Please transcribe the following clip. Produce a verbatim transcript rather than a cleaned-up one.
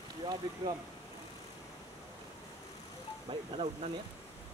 या विक्रम. भाई, दादा उठना नहीं.